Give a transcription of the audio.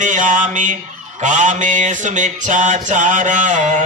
Datiyampī kāmesu micchācārā